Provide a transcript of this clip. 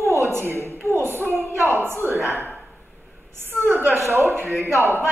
不紧不松，要自然。四个手指要弯。